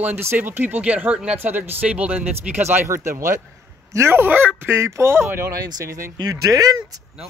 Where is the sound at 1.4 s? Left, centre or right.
Right.